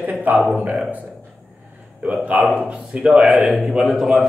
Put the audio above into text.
Carbon dioxide. এবার carbon সেটাও কি বলে তোমার।